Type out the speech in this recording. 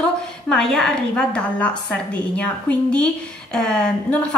Maya arriva dalla Sardegna, quindi non ha fatto